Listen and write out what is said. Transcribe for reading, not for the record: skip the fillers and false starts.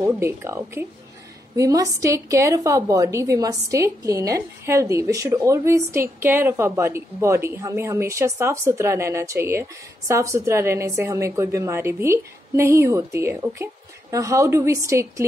Day का। Okay, we must take care of our body, we must stay clean and healthy. We should always take care of our body. हमें हमेशा साफ सुथरा रहना चाहिए। साफ सुथरा रहने से हमें कोई बीमारी भी नहीं होती है। Okay, now how do we stay clean?